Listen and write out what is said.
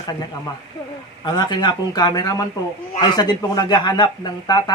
Kanyang ama. Ang aking nga pong cameraman po ay isa din pong naghahanap ng tatay.